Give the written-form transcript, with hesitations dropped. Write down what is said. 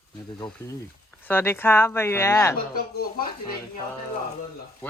Maybe go pee. สวัสดีครับ Where you at? เบิกกับกูพ่อสิได้เหี่ยวใส่หล่อรถเหรอ